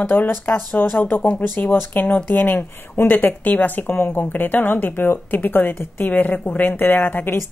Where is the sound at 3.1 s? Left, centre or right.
Left.